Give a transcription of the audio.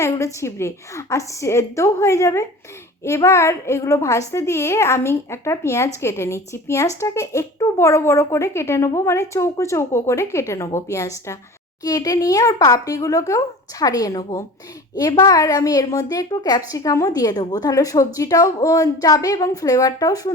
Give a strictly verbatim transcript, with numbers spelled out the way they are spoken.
এগুলো ছিবড়ে, আর সেদ্ধও হয়ে যাবে। এবার এগুলো ভাজতে দিয়ে আমি একটা পেঁয়াজ কেটে নিচ্ছি। পেঁয়াজটাকে একটু বড় বড় করে কেটে নেবো, মানে চৌকো চৌকো করে কেটে নেবো। পেঁয়াজটা কেটে নিয়ে ওর পাপড়িগুলোকেও ছাড়িয়ে নেবো। এবার আমি এর মধ্যে একটু ক্যাপসিকামও দিয়ে দেবো, তাহলে সবজিটাও যাবে এবং ফ্লেভারটাও সুন্দর।